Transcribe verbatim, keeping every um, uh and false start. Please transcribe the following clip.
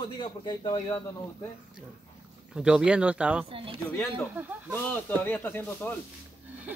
Diga, porque ahí estaba ayudándonos usted. Lloviendo estaba. Lloviendo. No, todavía está haciendo sol.